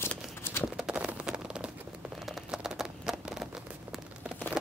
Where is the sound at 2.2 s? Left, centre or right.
Centre.